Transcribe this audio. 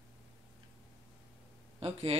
Okay.